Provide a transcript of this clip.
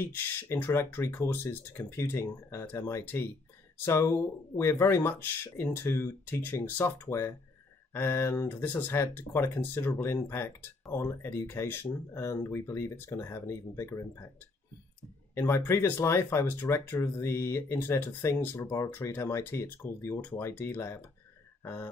Teach introductory courses to computing at MIT. So we're very much into teaching software, and this has had quite a considerable impact on education, and we believe it's going to have an even bigger impact. In my previous life, I was director of the Internet of Things laboratory at MIT. It's called the AutoID Lab.